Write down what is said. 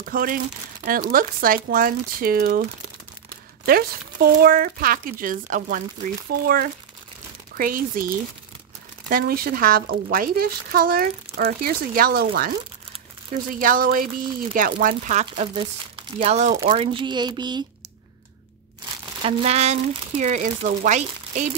Coating, and it looks like 1, 2, there's 4 packages of 134. Crazy. Then we should have a whitish color, or here's a yellow one. Here's a yellow AB. You get one pack of this yellow orangey AB. And then here is the white AB.